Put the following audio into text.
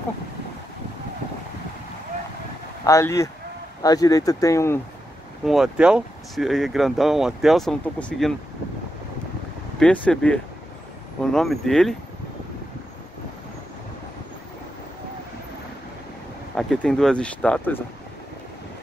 Ali à direita tem um hotel, esse aí grandão é um hotel, só não estou conseguindo perceber o nome dele. Aqui tem duas estátuas, ó.